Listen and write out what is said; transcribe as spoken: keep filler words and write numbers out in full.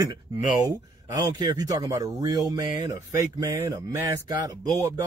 No. I don't care if you're talking about a real man, a fake man, a mascot, a blow-up doll.